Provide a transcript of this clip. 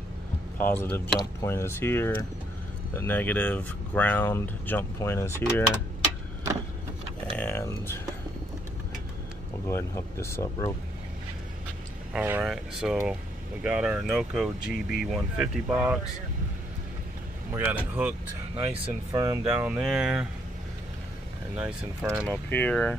Positive jump point is here. The negative ground jump point is here. And we'll go ahead and hook this up real quick. All right, so we got our Inoco GB150 box. We got it hooked nice and firm down there and nice and firm up here.